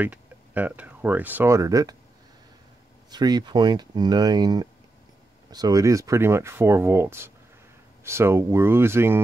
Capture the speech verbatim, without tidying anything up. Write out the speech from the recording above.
Right at where I soldered it, three point nine, so it is pretty much four volts. So we're losing.